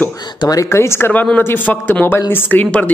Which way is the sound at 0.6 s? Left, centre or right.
Left.